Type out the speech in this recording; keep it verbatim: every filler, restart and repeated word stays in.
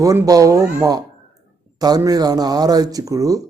யுவன்பாவோ மா தலைமையிலான ஆராய்ச்சி குழு.